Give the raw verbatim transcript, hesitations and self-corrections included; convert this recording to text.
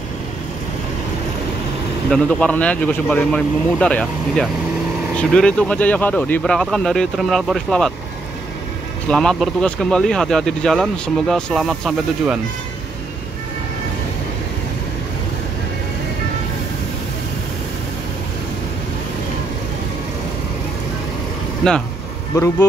Dan untuk warnanya juga sudah mulai memudar ya. Ini dia. Sudiri Tungga Jaya Vado diberangkatkan dari Terminal Poris Plawad. Selamat bertugas kembali, hati-hati di jalan, semoga selamat sampai tujuan. Nah, berhubung